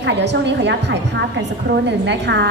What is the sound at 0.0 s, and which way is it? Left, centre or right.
A woman's voice, right.